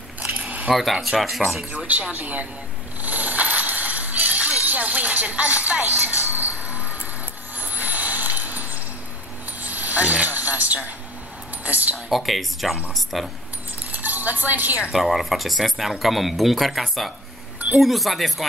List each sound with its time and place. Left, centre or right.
0.3 s keys jangling: right
0.7 s speech: centre
1.9 s speech: right
3.0 s music: right
7.5 s a sound: right
11.6 s speech: right
12.1 s speech: centre
13.9 s cutlery: right
14.8 s speech: centre